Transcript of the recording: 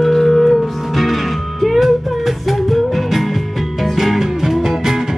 Can't pass.